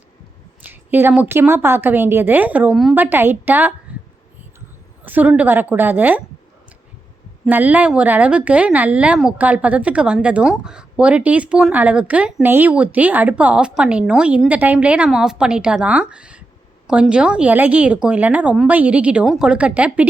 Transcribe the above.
இதில் முக்கியமாக பார்க்க வேண்டியது, ரொம்ப டைட்டாக சுருண்டு வரக்கூடாது. நல்லா ஒரு அளவுக்கு நல்லா முக்கால் பதத்துக்கு வந்ததும் ஒரு டீஸ்பூன் அளவுக்கு நெய் ஊற்றி அடுப்பை ஆஃப் பண்ணிடணும். இந்த டைம்லேயே நம்ம ஆஃப் பண்ணிட்டா தான் கொஞ்சம் இலகி இருக்கும், இல்லைன்னா ரொம்ப இறுகிடும் கொழுக்கட்டை. பிடி.